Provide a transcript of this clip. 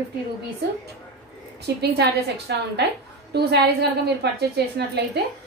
50 rupees, shipping charges extra ఉంటాయి. 2 శారీస్ కనుక మీరు పర్చేస్ చేసినట్లయితే.